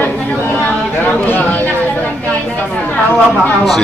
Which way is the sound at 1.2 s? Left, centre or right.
Left.